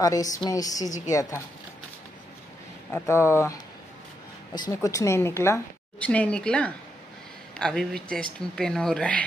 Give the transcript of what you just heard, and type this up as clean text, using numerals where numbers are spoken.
और इसमें ECG किया था तो उसमें कुछ नहीं निकला, कुछ नहीं निकला। अभी भी चेस्ट में पेन हो रहा है।